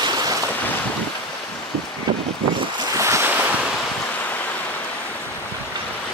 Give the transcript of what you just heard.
(no speech)